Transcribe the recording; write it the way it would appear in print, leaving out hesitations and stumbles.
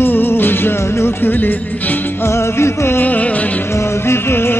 Janu kuli avivan avivan.